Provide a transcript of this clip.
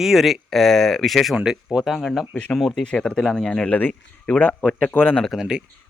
ഈ ഒരു വിശേഷമുണ്ട്. പോത്താങ്കണ്ടം വിഷ്ണുമൂർത്തി ക്ഷേത്രത്തിലാണ് ഞാനുള്ളത്. ഇവിടെ ഒറ്റക്കോലം നടക്കുന്നുണ്ട്.